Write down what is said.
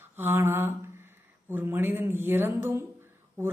ஆனால் ஒரு மனிதன் இறந்தும் ஒரு